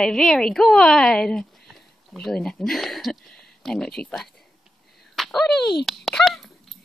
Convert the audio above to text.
Very good. There's really nothing. I have no treats left. Odie, come.